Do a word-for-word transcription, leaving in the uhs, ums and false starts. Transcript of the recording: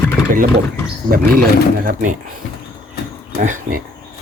เป็นระบบแบบนี้เลยนะครับนี่ นะนี่